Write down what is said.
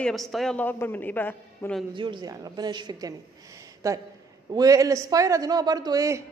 بس الطاقية الله أكبر من إيه بقى؟ من ال nodules يعني، ربنا يشفي الجميع. طيب، وال spiradenoma برضو إيه؟